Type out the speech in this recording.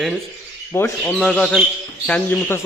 Henüz boş. Onlar zaten kendi yumurtasını